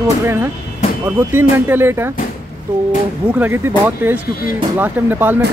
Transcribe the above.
वो ट्रेन है और वो 3 घंटे लेट है। तो भूख लगी थी बहुत तेज़, क्योंकि लास्ट टाइम नेपाल में।